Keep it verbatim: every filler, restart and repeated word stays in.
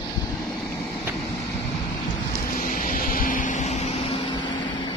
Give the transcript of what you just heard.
(no speech)